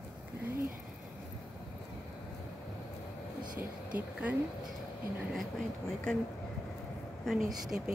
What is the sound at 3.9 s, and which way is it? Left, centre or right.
Speech, centre.